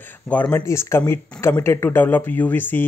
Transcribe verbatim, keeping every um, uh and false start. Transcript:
Government is commit, committed to develop U V C.